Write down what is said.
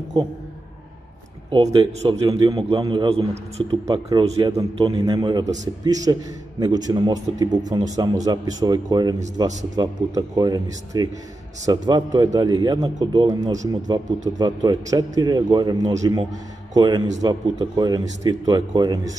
Ovde, s obzirom da imamo glavnu razlomačku crtu pa kroz 1, to ni ne mora da se piše, nego će nam ostati bukvalno samo zapis ovaj koren iz 2 sa 2 puta koren iz 3 sa 2, to je dalje jednako, dole množimo 2 puta 2, to je 4, a gore množimo koren iz 2 puta koren iz 3, to je koren iz